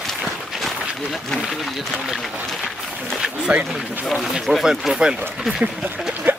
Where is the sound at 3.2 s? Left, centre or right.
Centre.